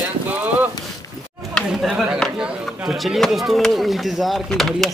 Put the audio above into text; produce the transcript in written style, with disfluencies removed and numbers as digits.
तो चलिए दोस्तों, इंतज़ार की घड़ियाँ।